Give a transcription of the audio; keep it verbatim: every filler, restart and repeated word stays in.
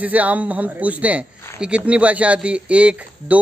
किसी से आम हम पूछते हैं कि कितनी भाषा आती है, एक, दो।